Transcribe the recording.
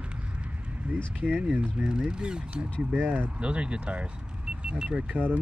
These Canyons, man, they do not too bad. Those are good tires. After I cut them.